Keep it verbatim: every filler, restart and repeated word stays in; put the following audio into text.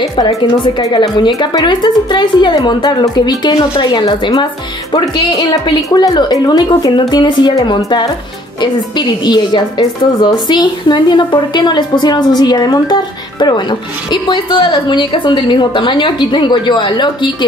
Para que no se caiga la muñeca, pero esta sí trae silla de montar, lo que vi que no traían las demás, porque en la película lo, el único que no tiene silla de montar es Spirit y ellas, estos dos sí. No entiendo por qué no les pusieron su silla de montar, pero bueno. Y pues todas las muñecas son del mismo tamaño. Aquí tengo yo a Loki, que